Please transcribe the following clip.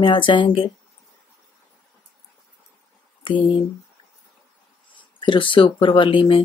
में आ जाएंगे, 3, फिर उससे ऊपर वाली में।